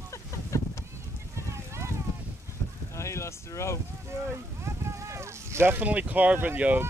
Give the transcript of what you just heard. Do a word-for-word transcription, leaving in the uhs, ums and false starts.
Oh, he lost the rope. Definitely carve it, yo.